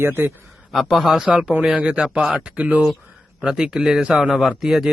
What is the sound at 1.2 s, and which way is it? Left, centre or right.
Speech, centre.